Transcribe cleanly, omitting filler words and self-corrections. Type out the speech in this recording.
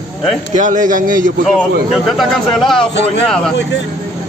¿Eh? ¿Qué alegan ellos? ¿Por qué fue? No, que usted está cancelado por nada.